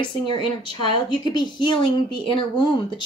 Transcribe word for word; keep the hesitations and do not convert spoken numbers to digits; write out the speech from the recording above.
Your inner child. You could be healing the inner womb, the